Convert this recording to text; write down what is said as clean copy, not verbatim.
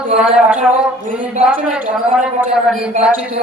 2018 দুই নির্বাচনে জনগণের ভোটে আমরা নির্বাচিত।